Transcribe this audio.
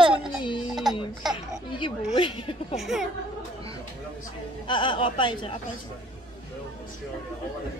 손님, 이게 뭐예요? 아빠 해줘, 아빠 해줘.